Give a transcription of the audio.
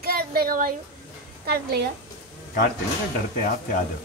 काट देगा भाई, काट लेगा। काटते नहीं, डरते हैं आपसे, आ जाओ।